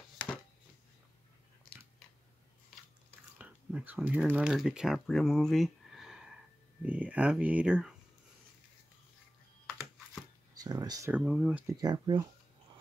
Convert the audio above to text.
Next one here, another DiCaprio movie, The Aviator. So his third movie with DiCaprio.